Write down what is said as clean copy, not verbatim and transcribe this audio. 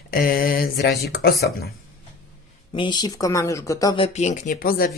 Zrazik osobno. Mięsiwko mam już gotowe, pięknie pozawijane.